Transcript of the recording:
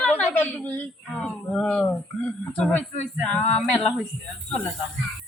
তুমি। আচ্ছা, হয়েছে হয়েছে, মেলা হয়েছে, চলে যাও।